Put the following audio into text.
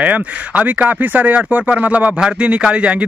है। अभी काफ़ी सारे एयरपोर्ट पर मतलब अब भर्ती निकाली जाएंगी।